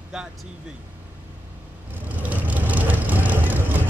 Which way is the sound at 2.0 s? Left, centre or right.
Right.